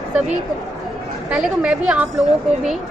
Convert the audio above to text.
सभी को पहले तो मैं भी आप लोगों को भी।